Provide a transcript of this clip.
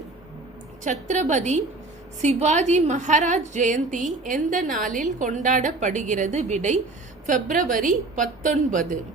சத்ரபதி சிவாஜி மகாராஜ் ஜெயந்தி எந்த நாளில் கொண்டாடப்படுகிறது? விடை பிப்ரவரி 19.